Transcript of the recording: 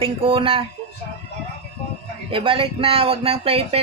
Tingkuna. Ibalik na, wag nang playpen.